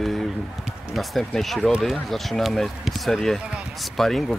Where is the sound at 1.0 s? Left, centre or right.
Centre.